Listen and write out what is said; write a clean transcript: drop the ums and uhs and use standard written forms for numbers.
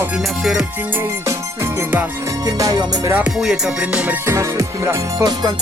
Naszej rodzinie i wszystkim wam, tym znajomym. Rapuję dobry numer, siema wszystkim rap. Poskłam.